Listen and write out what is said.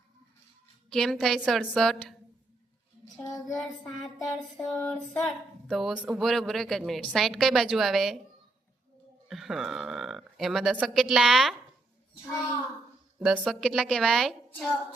કેમ થાય 67? 6 7 67. તો ઉભો રે, ઉભો રે, એક જ મિનિટ. 60 કઈ બાજુ આવે? હા, એમાં દશક કેટલા? દશક કેટલા કહેવાય? 6.